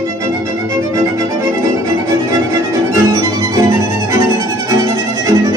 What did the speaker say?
(no speech)